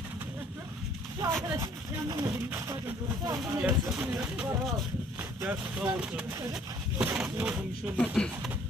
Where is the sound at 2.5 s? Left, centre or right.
Right.